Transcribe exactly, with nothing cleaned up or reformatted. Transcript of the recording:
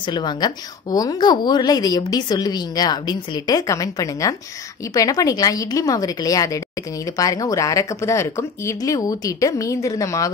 சொல்லுவாங்க. உங்கள் ஊரில் இதை எப்படி சொல்லுவீங்க அப்படின்னு சொல்லிட்டு கமெண்ட் பண்ணுங்க. இப்போ என்ன பண்ணிக்கலாம், இட்லி மாவு இருக்கு இல்லையா, அதை எடுத்துக்கோங்க. இது பாருங்க, ஒரு அரை கப்பு தான் இருக்கும். இட்லி ஊற்றிட்டு மீந்திருந்த மாவு.